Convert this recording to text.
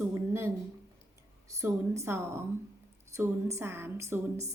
01 02 03 04